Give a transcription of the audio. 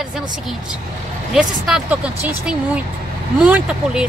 Dizendo o seguinte, nesse estado de Tocantins tem muita polícia.